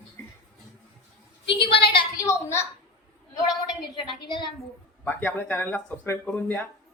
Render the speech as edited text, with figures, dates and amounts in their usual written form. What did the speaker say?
तिखी पण नाही टाकली भाऊ ना, एवढ्या मोठ्या मिरच्या टाकी दिल्या भाऊ. बाकी आपल्या चॅनलला सबस्क्राईब करून द्या.